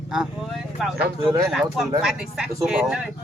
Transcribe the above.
โอ้ย เว้า เราถือเลย เราถือเลย ความฝันนี่ชัดเจนเลย